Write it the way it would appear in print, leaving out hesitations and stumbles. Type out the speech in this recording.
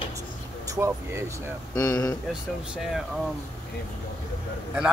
12 years now. Mm-hmm. You know what I'm saying? And I